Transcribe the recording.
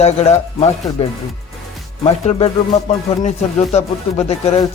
આગળ આ master bedroom. Master બેડરૂમમાં પણ ફર્નિચર જોતા પૂરતું બધે કરેલ.